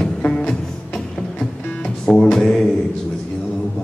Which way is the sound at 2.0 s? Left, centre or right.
Centre.